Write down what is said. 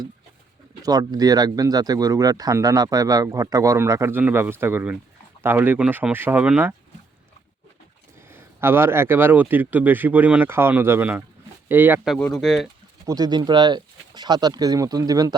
চট দিয়ে রাখবেন যাতে গরুগুলো ঠান্ডা না পায় বা ঘরটা গরম রাখার জন্য ব্যবস্থা করবেন, তাহলেই কোনো সমস্যা হবে না। আবার একেবারে অতিরিক্ত বেশি পরিমাণে খাওয়ানো যাবে না। এই একটা গরুকে প্রতিদিন প্রায় 7-8 কেজি মতন দিবেন।